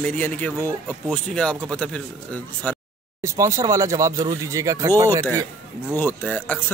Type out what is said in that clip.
मेरी यानी कि वो पोस्टिंग है, आपको पता फिर सारे स्पॉन्सर वाला जवाब जरूर दीजिएगा। वो होता है अक्सर।